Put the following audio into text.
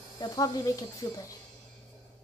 They'll probably make it feel better.